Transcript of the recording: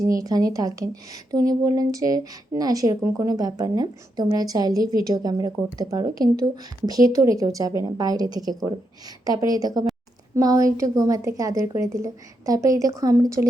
যিনি এখানে থাকেন। তো উনি বললেন যে না, সেরকম কোনো ব্যাপার না, তোমরা চাইলেই ভিডিও ক্যামেরা করতে পারো, কিন্তু ভেতরে কেউ যাবে না, বাইরে থেকে করবে। তারপরে এই দেখো মাও একটু গোমাতাকে আদর করে দিল। তারপরে এই দেখো আমরা চলে।